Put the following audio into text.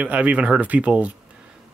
I've even heard of people